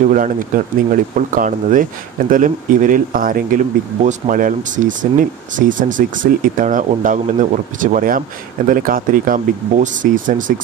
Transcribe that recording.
ാണ് നിങ്ങളിപ്പോൾ കാണുന്നത്. എന്തായാലും ഇവരിൽ ആരെങ്കിലും big boss Malayalam season 6-ൽ ഇത്തവണ ഉണ്ടാകുമെന്ന് ഉറപ്പിച്ച് പറയാം. എന്തായാലും കാത്തിരിക്കാം big boss season 6.